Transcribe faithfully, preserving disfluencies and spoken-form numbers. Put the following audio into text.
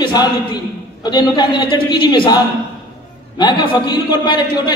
مثال دتی، اوہ جیہنوں کہندے نیں چٹکی جیہی مثال۔ میں کہیا فقیر کول پہلے ٹویوٹا۔